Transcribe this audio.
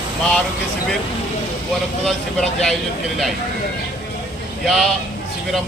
महाआरोग्य शिबिर व रक्तदान शिबिराचे आयोजन केलेले आहे. या शिबिरामध्ये.